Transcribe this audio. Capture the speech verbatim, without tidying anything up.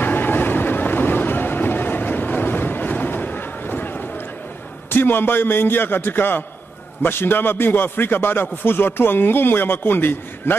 Timu ambayo imeingia katika mashindano mabingwa Afrika baada ya kufuzu hatua ngumu ya makundi na